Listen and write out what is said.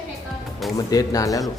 โอ้มัน dead นานแล้วลูก